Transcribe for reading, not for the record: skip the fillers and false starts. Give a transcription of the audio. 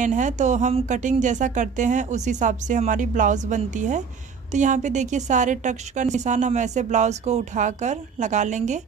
है, तो हम कटिंग जैसा करते हैं उस हिसाब से हमारी ब्लाउज़ बनती है। तो यहाँ पे देखिए सारे टक्स का निशान हम ऐसे ब्लाउज़ को उठाकर लगा लेंगे।